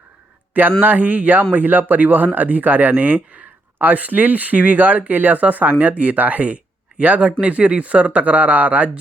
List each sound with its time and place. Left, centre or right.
0.8 s speech: right